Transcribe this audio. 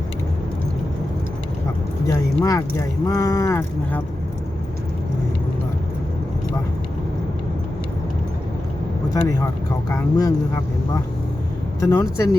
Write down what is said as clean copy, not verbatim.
ครับใหญ่มากใหญ่มากนะครับ นี่เบิ่งรถเห็นบ่ บ่ทันได้ฮอดเข้ากลางเมืองอยู่ครับเห็นบ่ ถนนเส้น